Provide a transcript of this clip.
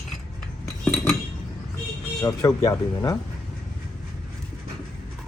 ကျွန်တော်ဖြုတ်ပြပေးမယ်နော်။